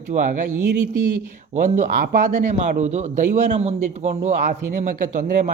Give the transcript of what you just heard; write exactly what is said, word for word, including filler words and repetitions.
ಹಚ್ಚುವಾಗ ಈ ರೀತಿ ಒಂದು ಆಪಾದನೆ ಮಾಡುವುದು, ದೈವನ ಮುಂದಿಟ್ಟುಕೊಂಡು ಆ ಸಿನಿಮಾಕ್ಕೆ ತೊಂದರೆ.